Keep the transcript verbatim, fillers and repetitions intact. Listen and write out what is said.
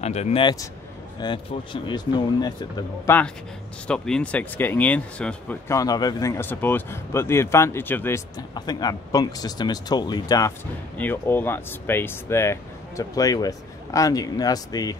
And a net. Uh, unfortunately, there's no net at the back to stop the insects getting in, so we can't have everything, I suppose. But the advantage of this, I think that bunk system is totally daft, and you got all that space there to play with. And you can, as the